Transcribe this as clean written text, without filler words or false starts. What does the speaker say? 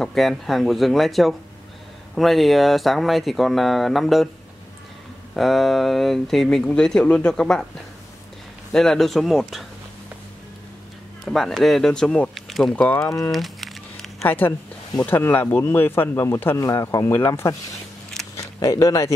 Ngọc Ken, hàng của rừng Lai Châu. Hôm nay thì sáng hôm nay thì còn 5 đơn. Thì mình cũng giới thiệu luôn cho các bạn. Đây là đơn số 1. Các bạn, đây là đơn số 1 gồm có hai thân, một thân là 40 phân và một thân là khoảng 15 phân. Đấy, đơn này thì